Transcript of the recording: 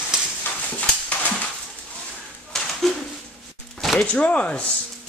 It draws.